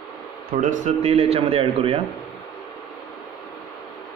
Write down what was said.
थोडंसं तेल याच्यामध्ये ॲड करूया.